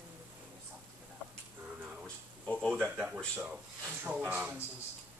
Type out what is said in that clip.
You pay yourself to develop. I don't know. I wish, oh, that were so. Control expenses.